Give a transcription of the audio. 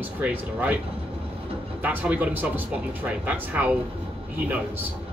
Was created, alright? That's how he got himself a spot on the train. That's how he knows.